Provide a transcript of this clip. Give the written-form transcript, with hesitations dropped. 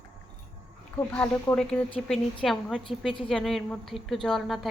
খুব ভালো করে কিন্তু চিপে নিচ্ছি, এমনভাবে চিপেছি যেন এর মধ্যে একটু জল না থাকে।